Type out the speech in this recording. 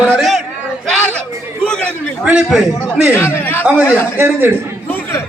பிலிப்பு, நீ அமைதியா எரிஞ்சிடு.